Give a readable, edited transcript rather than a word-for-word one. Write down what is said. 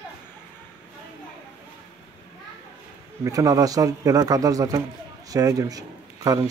Bütün araçlar bele kadar zaten şeye girmiş. Karın.